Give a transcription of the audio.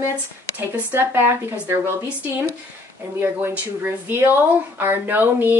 Take a step back because there will be steam, and we are going to reveal our no-knead.